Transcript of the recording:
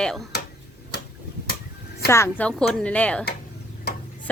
ว สร้างสองคนนี่แล้ว